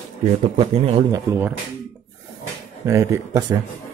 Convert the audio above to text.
Di autoclave ini oli nggak keluar. Nah, di tas ya.